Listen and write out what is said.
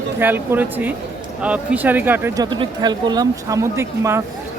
খেয়াল করেছি ফিশারি ঘাটে যতটুকু খেয়াল করলাম সামুদ্রিক মাছ।